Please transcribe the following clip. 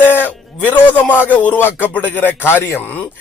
விரோதமாக உருவாக்கப்படுகிற காரியம்.